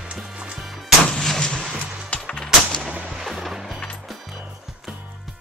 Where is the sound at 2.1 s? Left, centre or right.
Centre.